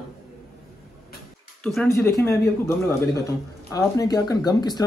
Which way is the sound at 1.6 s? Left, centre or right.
Centre.